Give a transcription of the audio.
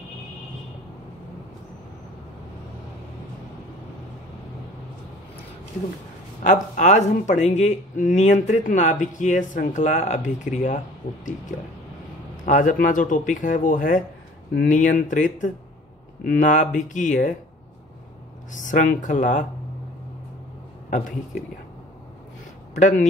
अब आज हम पढ़ेंगे नियंत्रित नाभिकीय श्रृंखला अभिक्रिया होती क्या है। आज अपना जो टॉपिक है वो है नियंत्रित नाभिकीय श्रृंखला अभिक्रिया। बेटा।